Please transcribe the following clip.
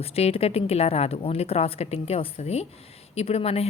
Straight కటింగ్కి ఇలా రాదు, only cross కటింగ్కే వస్తుంది. ఇప్పుడు మన